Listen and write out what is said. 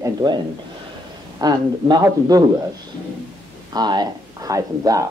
End to end. And Martin Buber's I hyphen thou.